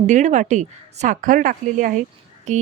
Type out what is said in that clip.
1.5 वाटी साखर टाकलेली आहे. की.